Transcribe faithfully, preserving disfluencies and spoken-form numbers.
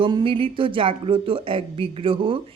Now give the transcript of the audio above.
সম্মিলিত জাগ্রত এক বিগ্রহ।